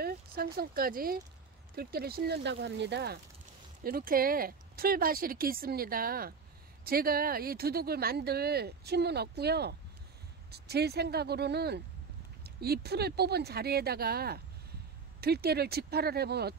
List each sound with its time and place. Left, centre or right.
0.0 s speech: right